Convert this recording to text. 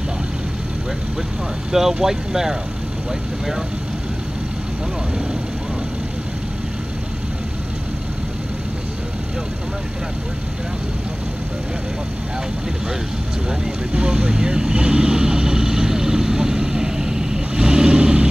Where, which car? The white Camaro. The white Camaro? Hold on. Hold on. Yo, come out for that bird to get out. I need the burgers. Over here.